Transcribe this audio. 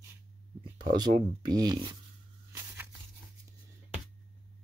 Puzzle B.